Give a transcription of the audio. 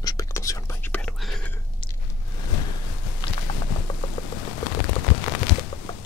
Eu espero que funcione bem, espero.